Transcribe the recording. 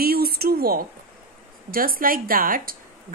Used to walk just like that.